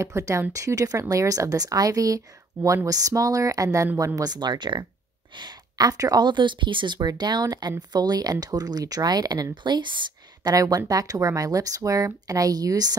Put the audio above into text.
I put down two different layers of this ivy. One was smaller and then one was larger. After all of those pieces were down and fully and totally dried and in place, then I went back to where my lips were and I used